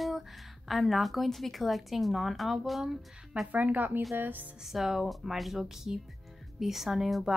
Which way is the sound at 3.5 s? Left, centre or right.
Right.